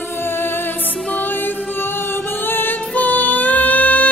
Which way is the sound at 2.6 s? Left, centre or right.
Left.